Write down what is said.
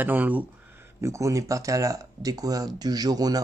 Dans l'eau. Du coup, on est parti à la découverte du Juruna